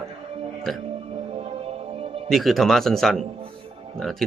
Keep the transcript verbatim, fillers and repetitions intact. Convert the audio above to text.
นะ นี่คือธรรมะสั้นๆนะที่